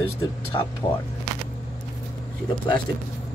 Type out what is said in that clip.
Here's the top part. See the plastic?